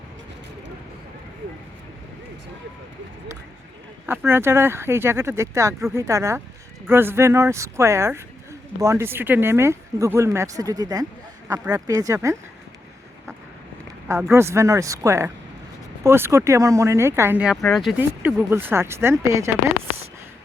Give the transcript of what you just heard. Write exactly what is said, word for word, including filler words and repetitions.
আপনারা যারা এই জায়গাটা দেখতে আগ্রহী, তারা গ্রোসভেনর স্কোয়ার বন্ড স্ট্রিটে নেমে গুগল ম্যাপসে যদি দেন, আপনারা পেয়ে যাবেন গ্রোসভেনর স্কোয়ার। পোস্ট কোডটি আমার মনে নেই, কাইন্ডলি আপনারা যদি একটু গুগল সার্চ দেন, পেয়ে যাবেন।